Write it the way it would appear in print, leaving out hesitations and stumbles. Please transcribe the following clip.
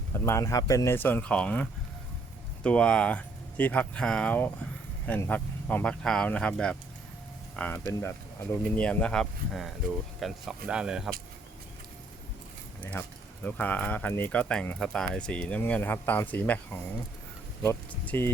ถัดมานะครับเป็นในส่วนของ ตัว ที่พักเท้าแผ่นพักรองพักเท้านะครับ แบบ เป็นแบบอลูมิเนียมนะครับดูกันสองด้านเลยนะครับ นี่ครับลูกค้าคันนี้ก็แต่งสไตล์สีน้ำเงินนะครับ ตามสีแม็กของ รถที่